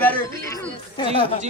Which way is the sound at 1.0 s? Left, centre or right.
Centre.